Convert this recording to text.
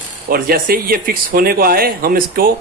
और जैसे ही ये फिक्स होने को आए हम इसको